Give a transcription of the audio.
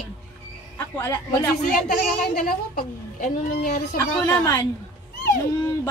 Ako, wala Magsisiyan talaga kayong dalawa pag ano nangyari sa Ako bata. naman, nung